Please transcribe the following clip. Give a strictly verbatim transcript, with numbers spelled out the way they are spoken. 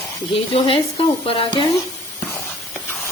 घी जो है इसका ऊपर आ गया है।